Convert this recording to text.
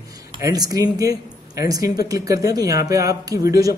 and screen पे click करते हैं तो यहाँ पे आपकी वीडियो जब